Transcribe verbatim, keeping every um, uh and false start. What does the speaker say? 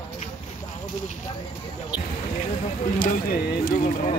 তিনটে হয়েছে।